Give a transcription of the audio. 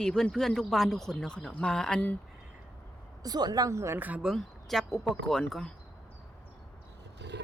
เพื่อนๆ ทุกบ้านทุกคนเนาะค่ะเนาะ มาอันสวนหลังเฮือนค่ะ เบิ่ง จับอุปกรณ์ก่อน